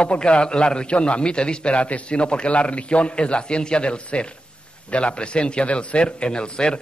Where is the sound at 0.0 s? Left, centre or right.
Left.